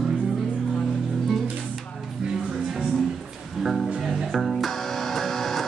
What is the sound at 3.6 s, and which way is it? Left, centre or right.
Music, centre.